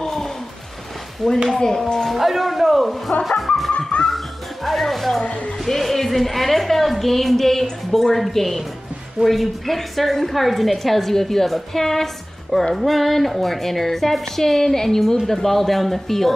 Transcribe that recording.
What is it? I don't know. I don't know. It is an NFL game day board game where you pick certain cards and it tells you if you have a pass or a run or an interception, and you move the ball down the field.